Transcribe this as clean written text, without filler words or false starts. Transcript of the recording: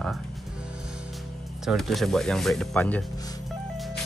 So itu saya buat yang brake depan je.